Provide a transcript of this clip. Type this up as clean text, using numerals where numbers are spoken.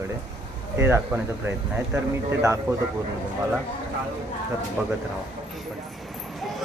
ते दाखवण्याचा प्रयत्न आहे. तर मी ते दाखवतो पूर्ण तुम्हाला, तर बघत राहा.